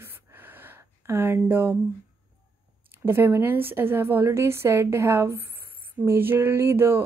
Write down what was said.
And the feminists, as I've already said, have majorly the